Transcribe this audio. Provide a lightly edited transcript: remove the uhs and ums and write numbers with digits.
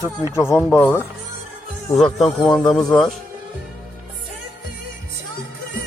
Mikrofon bağlı. Uzaktan kumandamız var.